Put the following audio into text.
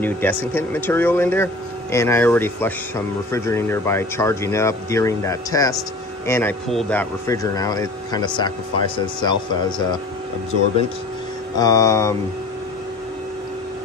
New desiccant material in there, and I already flushed some refrigerant in there by charging it up during that test, and I pulled that refrigerant out. It kind of sacrificed itself as a absorbent.